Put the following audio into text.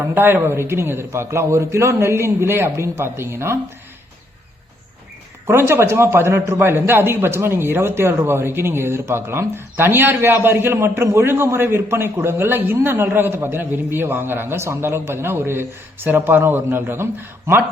2000 ரூபாய் வரைக்கும் நீங்கள் எதிர்பார்க்கலாம். ஒரு கிலோ நெல்லின் விலை அப்படின்னு பார்த்தீங்கன்னா குறைஞ்சபட்சமாக 18 ரூபாயிலிருந்து அதிகபட்சமாக நீங்கள் 27 ரூபாய் வரைக்கும் நீங்கள் எதிர்பார்க்கலாம். தனியார் வியாபாரிகள் மற்றும் ஒழுங்குமுறை விற்பனை கூடங்கள்ல இந்த நெல் ரகத்தை பார்த்தீங்கன்னா விரும்பியே வாங்குறாங்க. ஸோ அந்த அளவுக்கு பார்த்தீங்கன்னா ஒரு சிறப்பான ஒரு நெல் ரகம்.